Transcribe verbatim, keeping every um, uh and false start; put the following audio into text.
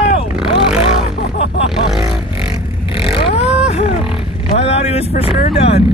Oh! I thought he was for sure done.